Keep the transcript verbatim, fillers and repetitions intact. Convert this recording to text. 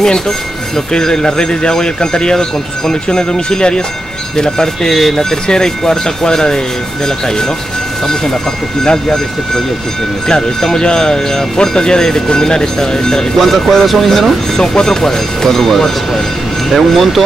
Lo que es las redes de agua y alcantarillado con sus conexiones domiciliarias de la parte de la tercera y cuarta cuadra de, de la calle, ¿no? Estamos en la parte final ya de este proyecto, ingeniero. Claro, estamos ya a puertas ya de, de culminar esta, esta, esta... ¿Cuántas cuadras son, ingeniero? Son cuatro cuadras. Cuatro cuadras. Cuatro cuadras. ¿Es un monto?